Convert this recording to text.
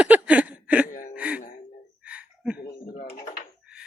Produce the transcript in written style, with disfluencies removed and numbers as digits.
Yang.